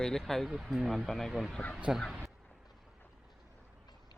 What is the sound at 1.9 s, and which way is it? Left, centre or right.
Speech, centre.